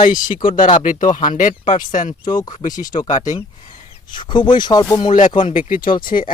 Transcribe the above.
এই শিকড় দ্বারা আবৃত 100% চোখ বিশিষ্ট কাটিং খুবই স্বল্প মূল্যে এখন বিক্রি চলছে।